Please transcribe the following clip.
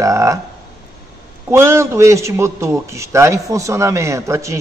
Quando este motor que está em funcionamento atingir